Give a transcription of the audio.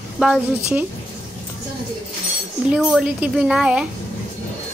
बाजूची ब्ल्यू वाली ती बिना आहे.